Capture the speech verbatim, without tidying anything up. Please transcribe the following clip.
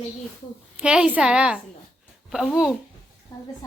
এই সারা বাবু।